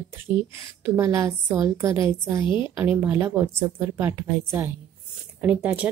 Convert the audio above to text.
3 तुम्हाला आज सॉल्व करायचं आहे आणि मला व्हॉट्सअपवर पाठवायचं आहे आणि त्याच्या.